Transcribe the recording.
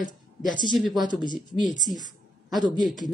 They are teaching people how to be a thief, how to be a kidnapper.